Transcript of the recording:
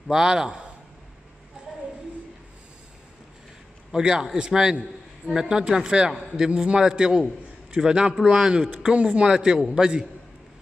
Voilà. Regarde, Ismaël, maintenant tu vas me faire des mouvements latéraux. Tu vas d'un plot à un autre, comme mouvements latéraux. Vas-y.